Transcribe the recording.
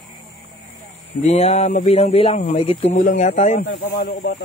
Hindi niya mabilang-bilang. Mahigit kumulang yata yun. Pamalo ko bata.